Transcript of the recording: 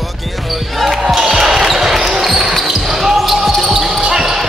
Fucking ugly.